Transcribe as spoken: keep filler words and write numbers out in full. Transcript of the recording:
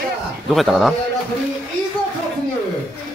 どこやったかな。